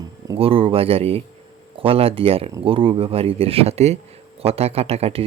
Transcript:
গরুর বাজারে কলাদিয়ার গরুর ব্যাপারীদের সাথে কথা কাটাকাটির।